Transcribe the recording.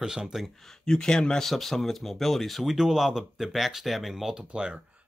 Or something, you can mess up some of its mobility. So we do allow the backstabbing multiplier.